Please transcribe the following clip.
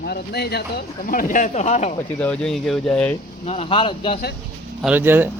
મારો જ નહીં જાતો, તમારો જાય તો હારો. પછી તો હવે જોઈએ કેવું જાય. ના ના, હારો જ જશે. હારો જાય.